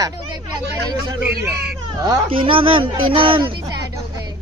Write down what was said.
Tina ma'am, Tina ma'am.